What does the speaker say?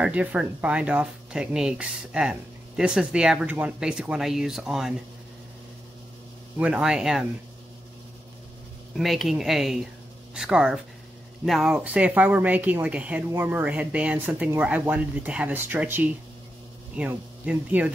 Are different bind off techniques. This is the average one, basic one I use on when I am making a scarf. Now, say if I were making like a head warmer or a headband, something where I wanted it to have a stretchy, you know,